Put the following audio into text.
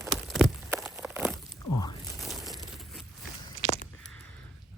О.